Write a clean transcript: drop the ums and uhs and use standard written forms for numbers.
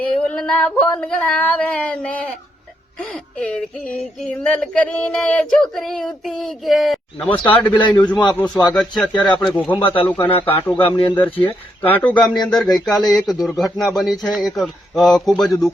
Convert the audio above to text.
ઉલના phone ઘણા આવે ને એ કિંદલ કરીને એ છોકરી ઉતી કે. નમસ્કાર, ડીબીલાઈ ન્યૂઝમાં આપનું સ્વાગત છે. અત્યારે આપણે ઘોઘંબા તાલુકાના કાંટુ ગામની અંદર છીએ. કાંટુ ગામની અંદર ગઈકાલે એક દુર્ઘટના બની છે. એક ખૂબ જ.